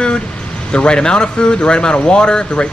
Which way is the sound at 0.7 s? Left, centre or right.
Left.